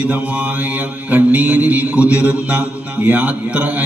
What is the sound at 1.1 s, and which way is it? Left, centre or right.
Mantra, right.